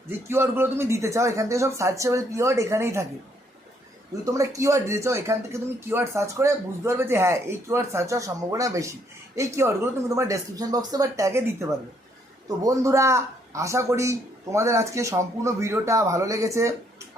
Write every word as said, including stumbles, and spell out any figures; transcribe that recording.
যে কিওয়ার্ডগুলো তুমি দিতে চাও, এখান থেকে সব সার্চেবল কিওয়ার্ড এখানেই থাকে। যদি তোমরা কিওয়ার্ড দিতে চাও, এখান থেকে তুমি কিওয়ার্ড সার্চ করে বুঝতে পারবে যে হ্যাঁ, এই কিওয়ার্ড সার্চ হওয়ার সম্ভাবনা বেশি। এই কিওয়ার্ডগুলো তুমি তোমার ডেসক্রিপশন বক্সে বা ট্যাগে দিতে পারবে। তো বন্ধুরা, আশা করি তোমাদের আজকে সম্পূর্ণ ভিডিওটা ভালো লেগেছে।